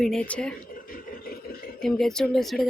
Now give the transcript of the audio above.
વીણે છે, કેમ કે ચૂલો.